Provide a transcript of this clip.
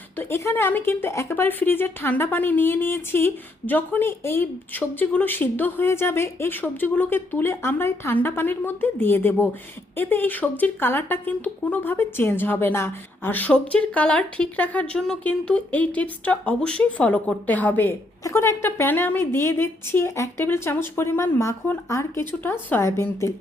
তো এখানে আমি কিন্তু একেবারে ফ্রিজের ঠান্ডা পানি নিয়ে নিয়েছি। যখনই এই সবজিগুলো সিদ্ধ হয়ে যাবে, এই সবজিগুলোকে তুলে আমরা এই ঠান্ডা পানির মধ্যে দিয়ে দেব। এতে এই সবজির কালারটা কিন্তু কোনোভাবে চেঞ্জ হবে না। আর সবজির কালার ঠিক রাখার জন্য কিন্তু এই টিপসটা অবশ্যই ফলো করতে হবে। এখন একটা প্যানে আমি দিয়ে দিচ্ছি 1 টেবিল চামচ পরিমাণ মাখন আর কিছুটা সয়াবিন তেল।